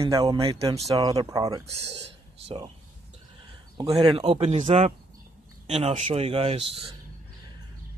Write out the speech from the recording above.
That will make them sell their products. So we'll go ahead and open these up and I'll show you guys.